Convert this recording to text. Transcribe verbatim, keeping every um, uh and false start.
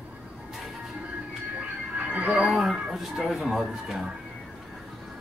Dick. Oh, I just don't even like this game.